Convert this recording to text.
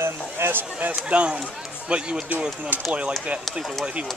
And ask Don what you would do with an employee like that and think of what he would.